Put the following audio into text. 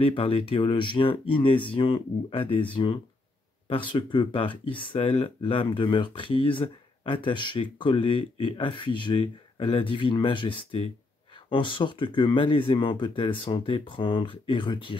Par les théologiens inésion ou adhésion, parce que par icelle l'âme demeure prise, attachée, collée et affigée à la divine majesté, en sorte que malaisément peut-elle s'en déprendre et retirer.